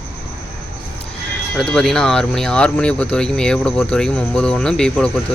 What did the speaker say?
அடுத்து பார்த்தீங்கன்னா 6 மணி. 6 மணியை பொறுத்த வரைக்கும் ஏ போர்டை பொறுத்த வரைக்கும் 9-1, பி போர்டை பொறுத்த.